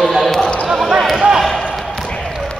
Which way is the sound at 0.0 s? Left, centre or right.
Centre.